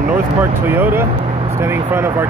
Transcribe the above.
North Park Toyota, standing in front of our